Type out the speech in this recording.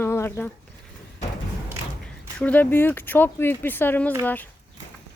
Şurada büyük, çok büyük bir sarımız var.